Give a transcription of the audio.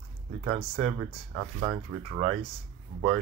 You can serve it at lunch with rice, boiled.